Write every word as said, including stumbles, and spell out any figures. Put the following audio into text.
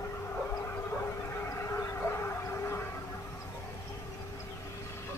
(no speech)